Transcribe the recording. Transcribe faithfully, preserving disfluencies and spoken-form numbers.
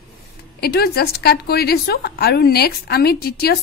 এইটো জাষ্ট কাট কৰি দিছো। আৰু নেক্সট আমি তৃতীয়।